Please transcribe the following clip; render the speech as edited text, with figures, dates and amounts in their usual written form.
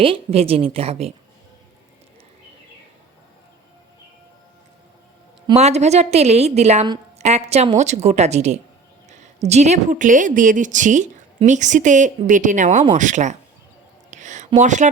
ভেজে নিতে হবে। মাছ ভাজার তেলেই দিলাম 1 চামচ গোটা জিরে। জিরে ফুটলে দিয়ে দিচ্ছি মিক্সিতে বেটে নেওয়া মশলা। মশলা।